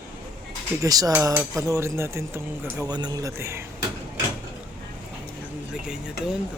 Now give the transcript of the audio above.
Okay guys, panoorin natin tong gagawa ng latte. Nilagay niya doon.